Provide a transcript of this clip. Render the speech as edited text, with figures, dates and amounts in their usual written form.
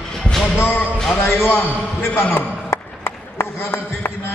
Todor Arayuan, Lebanon, 259.